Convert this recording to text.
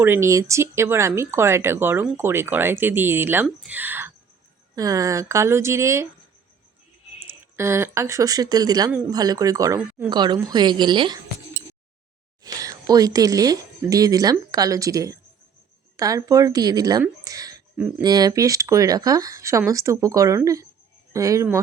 করে নিয়েছি। এবার আমি কড়াইটা গরম করে কড়াইতে দিয়ে দিলাম কালো জিরে আর সর্ষের তেল দিলাম। ভালো করে গরম গরম হয়ে গেলে ওই তেলে দিয়ে দিলাম কালো জিরে। তারপর দিয়ে দিলাম পেস্ট করে রাখা সমস্ত উপকরণ এর।